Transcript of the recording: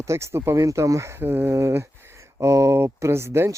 Tekstu pamiętam o prezydencie.